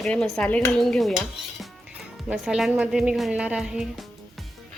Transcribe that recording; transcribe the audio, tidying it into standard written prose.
सगळे मसाले घालून घेऊया. मसाल्यांमध्ये मी घालणार आहे.